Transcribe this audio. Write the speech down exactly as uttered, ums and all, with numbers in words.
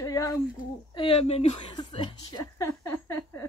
Yangu yeye ameniwezesha.